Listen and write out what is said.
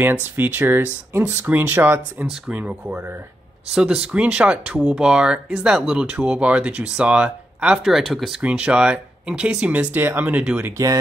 Advanced features in screenshots and screen recorder. So the screenshot toolbar is that little toolbar that you saw after I took a screenshot. In case you missed it, I'm gonna do it again.